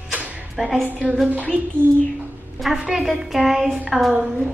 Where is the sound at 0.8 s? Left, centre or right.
Right.